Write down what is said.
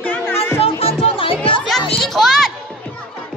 看中看中哪一个？要集团。